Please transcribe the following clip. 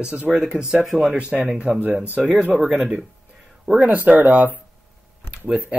This is where the conceptual understanding comes in. So here's what we're going to do. We're going to start off with